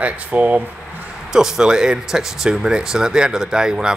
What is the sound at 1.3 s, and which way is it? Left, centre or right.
Speech, centre.